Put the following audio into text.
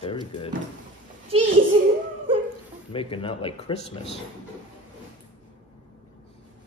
Very good. Jeez. Making out like Christmas.